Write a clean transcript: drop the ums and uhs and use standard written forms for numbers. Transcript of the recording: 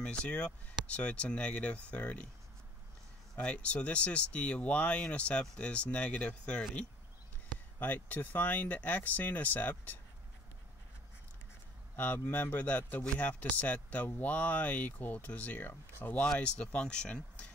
Is 0, so it's a negative 30. Right, so this is the y-intercept is negative 30. Right, to find the x-intercept, remember that we have to set the y equal to 0. So y is the function.